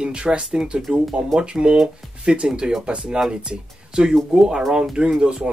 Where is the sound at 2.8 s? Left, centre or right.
Right.